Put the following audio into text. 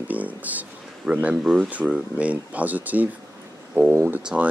Beings. Remember to remain positive all the time.